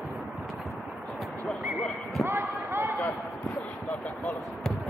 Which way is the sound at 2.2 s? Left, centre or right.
Right.